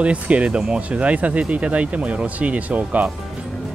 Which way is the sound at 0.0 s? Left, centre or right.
Right.